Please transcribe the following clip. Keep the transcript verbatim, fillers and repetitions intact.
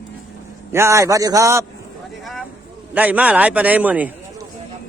เนี่ยอ้ายสวัสดีครับ สวัสดีครับ ได้มาหลายปานใดมื้อนี่